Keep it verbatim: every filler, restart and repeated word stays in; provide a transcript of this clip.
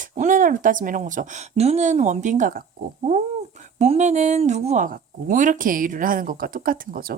오늘날로 따지면 이런 거죠. 눈은 원빈과 같고, 오, 몸매는 누구와 같고, 뭐 이렇게 얘기를 하는 것과 똑같은 거죠.